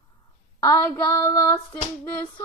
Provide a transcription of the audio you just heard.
I got lost in this.